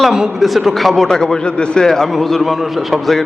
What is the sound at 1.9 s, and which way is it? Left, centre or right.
A man's voice, centre.